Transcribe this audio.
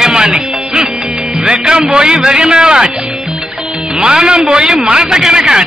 வெக்கம் போய் வெகு நாள் ஆச்சு, மானம் போய் மாச கணக்காச்சு.